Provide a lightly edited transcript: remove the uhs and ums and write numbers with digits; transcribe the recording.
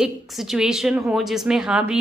एक सिचुएशन हो जिसमें हाँ भी।